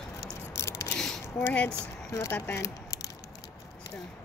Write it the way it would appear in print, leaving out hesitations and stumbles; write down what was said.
Warheads, not that bad. So.